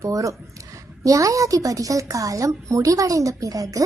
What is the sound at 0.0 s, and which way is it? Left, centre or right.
A woman's voice, right.